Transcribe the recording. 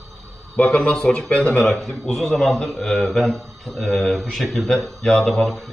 Bakalım nasıl olacak, ben de merak ediyorum. Uzun zamandır ben bu şekilde yağda balık.